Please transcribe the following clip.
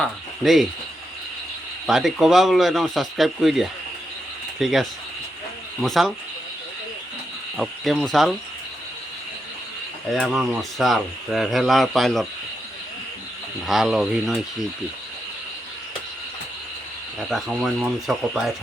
দেই। পাৰ্টিক ক'বা বোলো একদম ছাবস্ক্ৰাইব কৰি দিয়া। ঠিক আছে মচাল, অ'কে মচাল। এই আমাৰ মচাল ট্ৰেভেলাৰ পাইলট, ভাল অভিনয় শিল্পী, এটা সময়ত মঞ্চ কঁপাই।